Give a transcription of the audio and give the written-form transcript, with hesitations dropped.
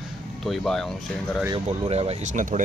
तो ये आया हूँ शेविंग करा रही है, बोलू रहा भाई इसने थोड़े।